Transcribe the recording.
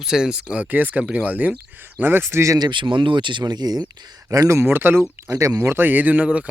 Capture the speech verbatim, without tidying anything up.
Science KS company వాళ్ళది నవెక్స్ three అని చెప్పేసి మందు వచ్చేసి మనకి రెండు ముడతలు, అంటే ముడత ఏది ఉన్నా కూడా.